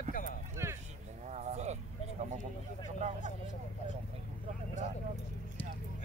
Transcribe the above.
No, ale to mogło być.